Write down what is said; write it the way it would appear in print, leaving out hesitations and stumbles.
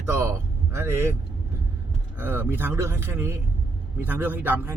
ต่อนั่นเอง เออมีทางเลือกให้แค่นี้ มีทางเลือกให้ดำแค่